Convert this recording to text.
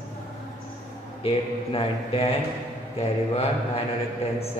8 9 10, carry 1, 9 और 1 10।